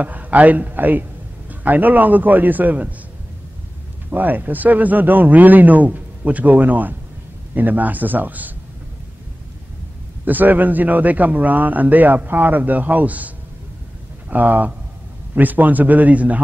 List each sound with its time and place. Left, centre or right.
0.0 s a man's voice: right
4.1 s a man's voice: right
10.2 s a man's voice: right
14.3 s a man's voice: right